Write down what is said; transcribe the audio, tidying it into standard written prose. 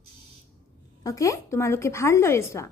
Okay, তোমালোকে ভালদৰে চোৱা।